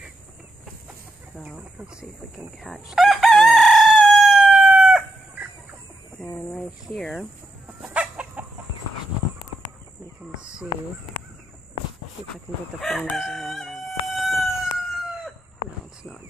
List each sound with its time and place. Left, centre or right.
1.3 s speech: centre
1.6 s speech: centre
2.9 s crowing: centre
6.1 s speech: centre
7.9 s chicken: centre
12.8 s crowing: centre
14.1 s chicken: centre